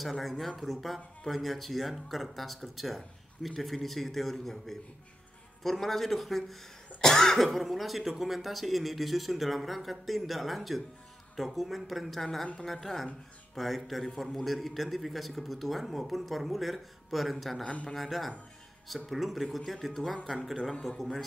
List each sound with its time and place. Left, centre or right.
0.0 s a man's voice: centre
7.0 s cough: centre
7.4 s a man's voice: centre